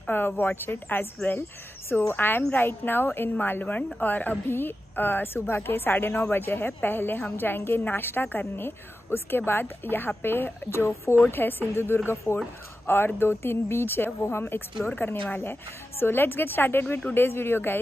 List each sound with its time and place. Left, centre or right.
0.0 s a woman's voice: left